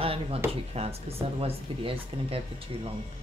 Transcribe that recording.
I only want two cards because otherwise the video is going to go for too long.